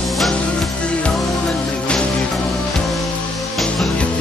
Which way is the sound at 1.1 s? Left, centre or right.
Centre.